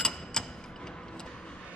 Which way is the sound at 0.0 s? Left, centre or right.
Centre.